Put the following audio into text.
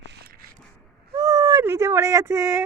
ও নিচে পড়ে গেছে।